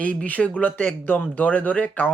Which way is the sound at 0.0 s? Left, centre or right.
Left.